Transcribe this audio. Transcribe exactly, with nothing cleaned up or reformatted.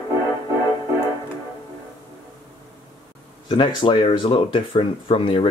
The next layer is a little different from the original.